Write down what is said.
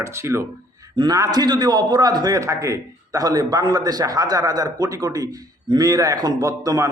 ছিল। নাচই যদি অপরাধ হয়ে থাকে, তাহলে বাংলাদেশে হাজার হাজার কোটি কোটি মেয়েরা এখন বর্তমান।